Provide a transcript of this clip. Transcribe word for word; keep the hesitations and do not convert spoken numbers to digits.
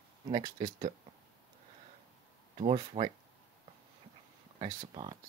Next is the dwarf white isopods.